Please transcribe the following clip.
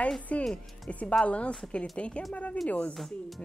Esse balanço que ele tem, que é maravilhoso. Sim.